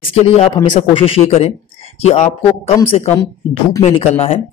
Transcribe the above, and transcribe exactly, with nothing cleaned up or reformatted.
इसके लिए आप हमेशा कोशिश ये करें कि आपको कम से कम धूप में निकलना है।